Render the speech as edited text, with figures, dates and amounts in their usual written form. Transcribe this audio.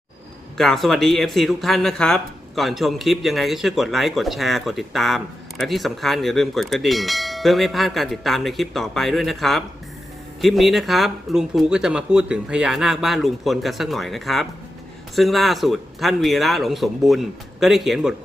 กล่าวสวัสดี FC ทุกท่านนะครับ ก่อนชมคลิปยังไงก็ช่วยกดไลค์กดแชร์กดติดตาม และที่สำคัญอย่าลืมกดกระดิ่ง เพื่อไม่พลาดการติดตามในคลิปต่อไปด้วยนะครับ คลิปนี้นะครับลุงภูก็จะมาพูดถึงพญานาคบ้านลุงพลกันสักหน่อยนะครับ ซึ่งล่าสุดท่านวีระหลงสมบุญก็ได้เขียนบท